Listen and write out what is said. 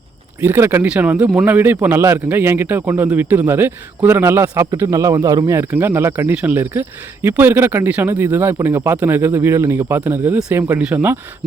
இருக்கிற கண்டிஷன் வந்து முன்ன விட இப்போ நல்லா இருக்குங்க. என்கிட்ட கொண்டு வந்து விட்டு இருந்தார். குதிரை நல்லா சாப்பிட்டுட்டு நல்லா வந்து அருமையாக இருக்குங்க. நல்லா கண்டிஷனில் இருக்குது. இப்போ இருக்கிற கண்டிஷன் இதுதான். இப்போ நீங்கள் பார்த்துன்னு இருக்கிறது, வீடியோவில் நீங்கள் பார்த்துன்னு இருக்கிறது சேம் கண்டிஷன் தான்.